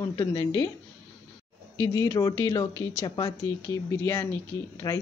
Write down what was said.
ఉంటుందండి. ఇది రోటీలోకి, చపాతీకి, బిర్యానీకి, రైస్.